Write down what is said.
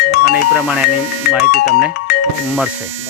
અને એ પ્રમાણે એની માહિતી તમને મળશે.